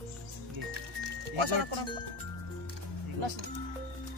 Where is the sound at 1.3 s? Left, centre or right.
Right.